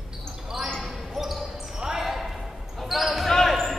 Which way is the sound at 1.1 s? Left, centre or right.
Centre.